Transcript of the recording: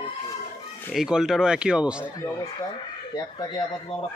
এই কলটারও একই অবস্থা। একই অবস্থা। ট্যাপটাকে আপাতত আমরা।